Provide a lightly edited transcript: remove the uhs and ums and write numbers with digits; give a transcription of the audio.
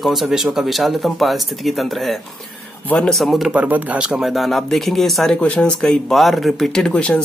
कौन सा विश्व का विशालतम पारिस्थितिकी तंत्र है? वन, समुद्र, पर्वत, घास का मैदान। आप देखेंगे ये सारे क्वेश्चंस कई बार रिपीटेड क्वेश्चंस।